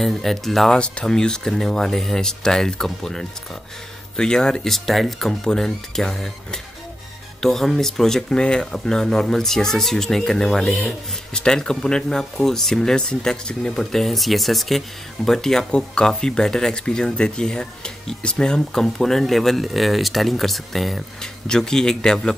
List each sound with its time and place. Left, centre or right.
0.0 s speech: centre
0.7 s speech: left; by 5.3 s centre
5.4 s speech: centre